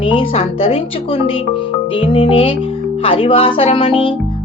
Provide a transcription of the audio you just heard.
సంతరించుకుంది. దీనినే హరివాసరమని,